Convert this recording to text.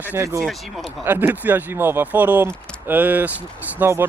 Śniegu. Edycja zimowa. Edycja zimowa. Forum Snowboard.